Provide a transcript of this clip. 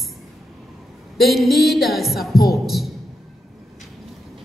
They need our support.